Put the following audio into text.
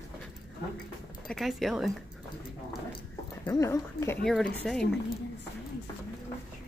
That guy's yelling. I don't know. I can't hear what he's saying.